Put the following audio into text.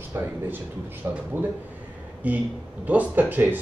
Šta i gde će tu šta da bude. I dosta često